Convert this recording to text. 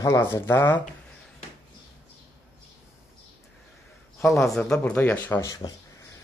Hal-hazırda burada yaşayış var.